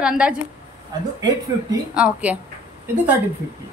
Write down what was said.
ಅಂದಾಜು? ಅದು 850. ಓಕೆ. ಇದು 1350.